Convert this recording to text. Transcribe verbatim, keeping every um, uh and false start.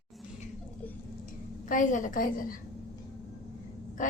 काय झालं, काय झालं? काय?